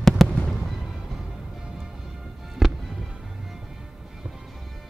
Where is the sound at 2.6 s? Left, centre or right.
Centre.